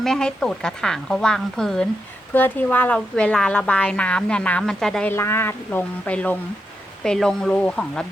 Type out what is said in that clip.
ไม่ให้ตูดกระถางเขาวางพื้น เพื่อที่ว่าเราเวลาระบายน้ำเนี่ยน้ำมันจะได้ลาดลงไปลงรูของระ